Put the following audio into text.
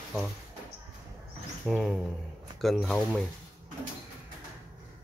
啊，根好美。